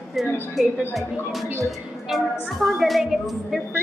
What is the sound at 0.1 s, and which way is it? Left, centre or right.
Speech, centre.